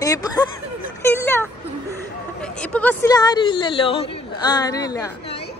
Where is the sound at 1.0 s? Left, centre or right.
Centre.